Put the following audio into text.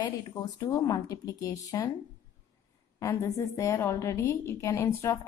It goes to multiplication, and this is there already. You can, instead of